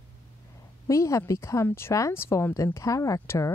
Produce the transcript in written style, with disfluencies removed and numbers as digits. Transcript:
We have become transformed in character.